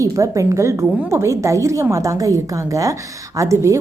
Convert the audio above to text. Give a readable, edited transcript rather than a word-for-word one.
இப்போ பெண்கள் ரொம்பவே தைரியமாக தாங்க இருக்காங்க. அதுவே.